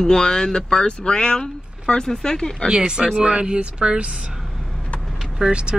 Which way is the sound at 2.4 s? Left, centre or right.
Left.